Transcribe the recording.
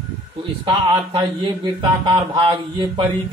तो इसका अर्थ है ये वृत्ताकार भाग, ये परिधि।